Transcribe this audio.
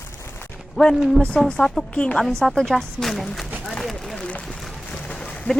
When maso satu king, I mean satu jasmine.